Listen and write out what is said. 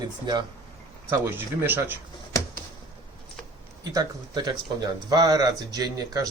Dnia całość wymieszać. I tak jak wspomniałem, dwa razy dziennie każdy.